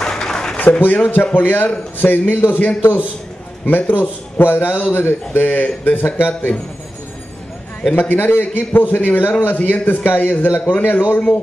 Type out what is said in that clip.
Se pudieron chapolear 6,200 metros cuadrados de zacate. En maquinaria y equipo se nivelaron las siguientes calles de la colonia El Olmo,